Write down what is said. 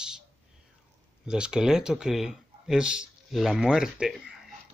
El esqueleto que es la muerte.